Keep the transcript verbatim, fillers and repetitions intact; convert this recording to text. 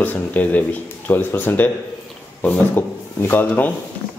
Percentage है, अभी चौवालीस परसेंट है और मैं इसको निकाल देता हूँ।